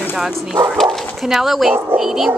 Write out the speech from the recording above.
Dogs anymore. Canelo weighs 81.